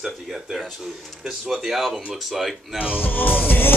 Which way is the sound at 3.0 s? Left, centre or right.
Left.